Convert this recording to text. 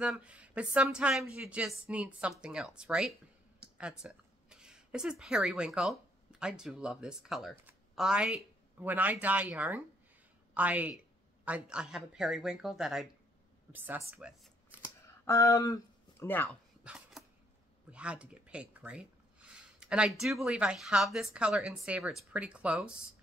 Them, but sometimes you just need something else, right? That's it. This is Periwinkle. I do love this color. When I dye yarn, I have a periwinkle that I'm obsessed with. Now, we had to get pink, right? And I do believe I have this color in Savor. It's pretty close.